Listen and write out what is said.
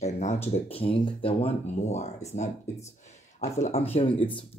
And now to the king, they want more. It's not, it's, I feel I'm hearing it's